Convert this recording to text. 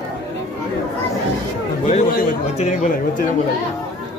બોલાવી, વચ્ચે જઈને બોલાય, વચ્ચે જઈને બોલાય.